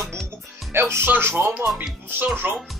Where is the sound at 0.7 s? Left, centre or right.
Right.